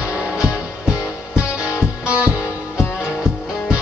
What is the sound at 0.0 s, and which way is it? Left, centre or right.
Music, centre.